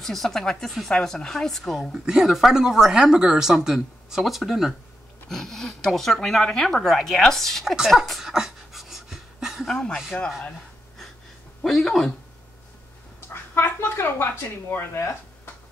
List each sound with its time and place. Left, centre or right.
0.0 s speech: centre
5.3 s speech: centre
7.6 s speech: centre
7.9 s pant: centre
9.7 s speech: centre
11.6 s speech: centre
13.2 s speech: left